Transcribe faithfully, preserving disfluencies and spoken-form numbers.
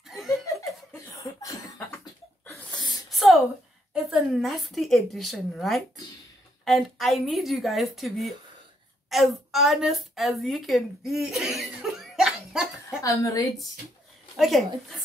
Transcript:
So it's a nasty edition, right? And I need you guys to be as honest as you can be. I'm ready. Okay.